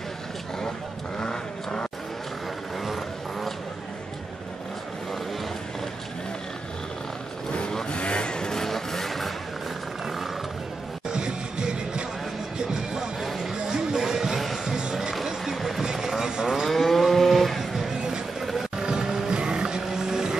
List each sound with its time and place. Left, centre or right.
1.1 s vehicle: left
2.8 s a sound: centre
7.9 s vehicle: left; by 9.3 s centre
11.1 s music: right
14.0 s music: centre
15.5 s vehicle: centre
15.8 s vehicle: centre
16.6 s vehicle: centre
18.4 s music: centre
18.8 s music: right
19.3 s vehicle: right